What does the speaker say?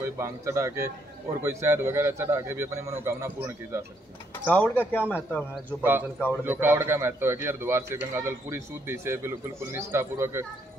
कोई भांग चढ़ा के और कोई शहद वगैरह चढ़ा के भी अपनी मनोकामना पूर्ण की जा सकती है। कावड़ का क्या महत्व है? जो भक्तजन कावड़ जो कावड़ का महत्व है कि हरिद्वार से गंगाजल पूरी शुद्धि से बिल्कुल निष्ठापूर्वक।